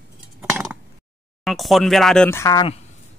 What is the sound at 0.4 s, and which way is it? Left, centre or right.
Clink, centre.